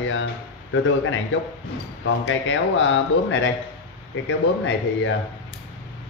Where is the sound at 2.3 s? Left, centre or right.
Left.